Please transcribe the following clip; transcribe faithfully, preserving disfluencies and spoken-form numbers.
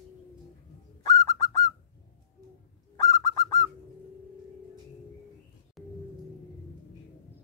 (no speech)